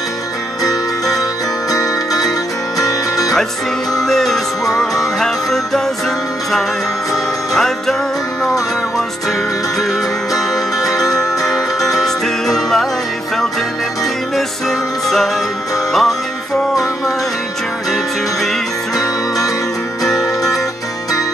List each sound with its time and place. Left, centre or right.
1.7 s music: left
3.9 s music: centre
11.4 s music: centre
14.3 s music: centre